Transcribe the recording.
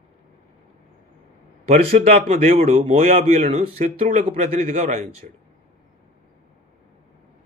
పరిశుద్ధాత్మ దేవుడు మోయాబీయులను శత్రువులకు ప్రతినిధిగా వ్రాయించాడు.